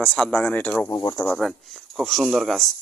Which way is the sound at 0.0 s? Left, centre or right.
Centre.